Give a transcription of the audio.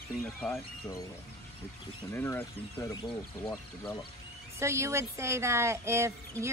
Phenotype. So it's an interesting set of bulls to watch develop. So you would say that if